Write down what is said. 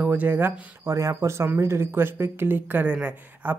हो जाएगा और यहाँ पर सबमिट रिक्वेस्ट पे क्लिक कर देना है। आप।